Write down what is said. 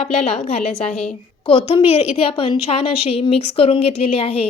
आपल्याला घालायचा आहे. कोथिंबीर इथे आपण छान अशी मिक्स करून घेतलेली आहे.